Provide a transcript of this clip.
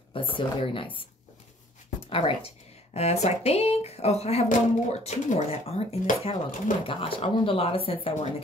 but still very nice. All right. So I think, oh, I have one more, two more that aren't in this catalog. Oh my gosh, I warmed a lot of scents that weren't in the